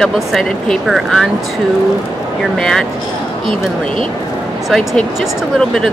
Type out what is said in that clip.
Double-sided paper onto your mat evenly. So I take just a little bit of